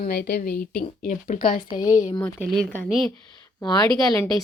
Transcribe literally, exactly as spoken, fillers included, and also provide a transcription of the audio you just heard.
అయితే వెయిటింగ్, ఎప్పుడు కాస్తాయో ఏమో తెలియదు కానీ మామిడికాయలు అంటే.